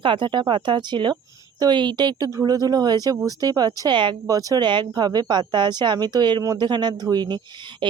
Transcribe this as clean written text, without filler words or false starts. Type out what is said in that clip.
কাঁথাটা পাতা ছিল, তো এইটা একটু ধুলো ধুলো হয়েছে, বুঝতেই পারছো, এক বছর একভাবে পাতা আছে, আমি তো এর মধ্যেখানে আর ধুইনি।